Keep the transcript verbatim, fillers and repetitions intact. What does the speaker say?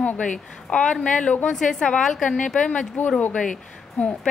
हो गई और मैं लोगों से सवाल करने पर मजबूर हो गई हूँ।